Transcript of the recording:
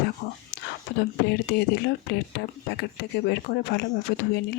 থাকো। প্রথম প্লেট দিয়ে দিল, প্লেটটা প্যাকেট থেকে বের করে ভালোভাবে ধুয়ে নিলাম।